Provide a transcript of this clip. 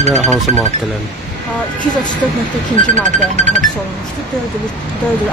Və hansı maddələrlə? 234.2-ci maddə ilə həbs olunmuşdu. 4 il.